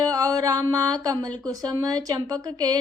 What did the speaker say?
और रामा कमल कुसुम चंपक के।